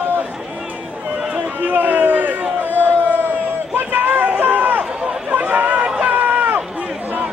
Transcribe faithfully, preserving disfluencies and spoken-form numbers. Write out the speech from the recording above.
Put your hands down! Put your hands down!